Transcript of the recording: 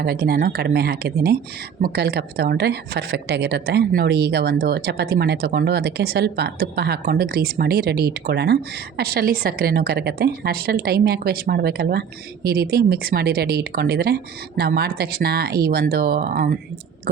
ಹಾಗಾಗಿ ನಾನು ಕಡಿಮೆ ಹಾಕಿದ್ದೀನಿ. 3/4 ಕಪ್ ತೊಗೊಂಡ್ರೆ ಪರ್ಫೆಕ್ಟಾಗಿರುತ್ತೆ. ನೋಡಿ, ಈಗ ಒಂದು ಚಪಾತಿ ಮಣೆ ತೊಗೊಂಡು ಅದಕ್ಕೆ ಸ್ವಲ್ಪ ತುಪ್ಪ ಹಾಕ್ಕೊಂಡು ಗ್ರೀಸ್ ಮಾಡಿ ರೆಡಿ ಇಟ್ಕೊಳ್ಳೋಣ. ಅಷ್ಟರಲ್ಲಿ ಸಕ್ಕರೆನೂ ಕರಗತ್ತೆ. ಅಷ್ಟರಲ್ಲಿ ಟೈಮ್ ಯಾಕೆ ವೇಸ್ಟ್ ಮಾಡಬೇಕಲ್ವ? ಈ ರೀತಿ ಮಿಕ್ಸ್ ಮಾಡಿ ರೆಡಿ ಇಟ್ಕೊಂಡಿದ್ರೆ ನಾವು ಮಾಡಿದ ತಕ್ಷಣ ಈ ಒಂದು.